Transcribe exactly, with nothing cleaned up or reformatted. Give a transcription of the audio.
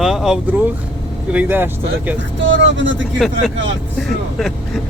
А, а вдруг прийдеш, то таке. Хто робить на таких траках? Що?